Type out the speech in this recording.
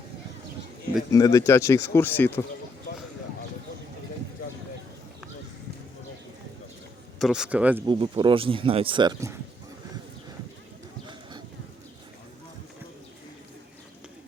Не дитячі екскурсії, то Трускавець був би порожній навіть в серпні.